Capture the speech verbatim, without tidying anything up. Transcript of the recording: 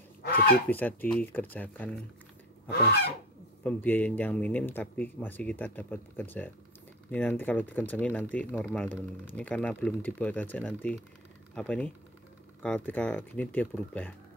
Jadi bisa dikerjakan apa pembiayaan yang minim tapi masih kita dapat bekerja. Ini nanti kalau dikencengin nanti normal teman-teman. Ini karena belum dibuat aja, nanti apa ini ketika gini dia berubah.